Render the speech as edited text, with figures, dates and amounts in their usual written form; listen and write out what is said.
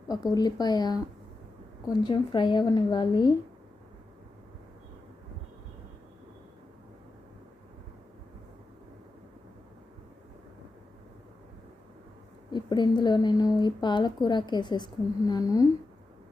ఒక ఉల్లిపాయ కొంచెం ఫ్రై అవ్వనివ్వాలి. ఇప్పుడు ఇందులో నేను ఈ పాలకూర వేసేసుకుంటున్నాను.